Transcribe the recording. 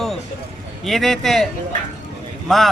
ఏదైతే మా